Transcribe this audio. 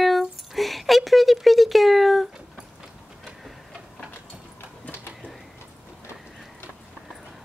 Hey, pretty, pretty girl.